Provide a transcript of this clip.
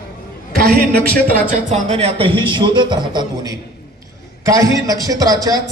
काही नक्षत्राच्या चांदण्यातही शोधत राहतात उणे, काही नक्षत्राच्या.